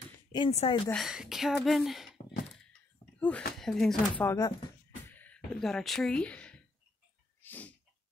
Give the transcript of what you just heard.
Inside the cabin, ooh, everything's gonna fog up. We've got our tree.